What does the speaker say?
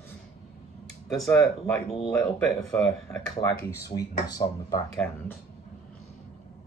There's a like little bit of a claggy sweetness on the back end.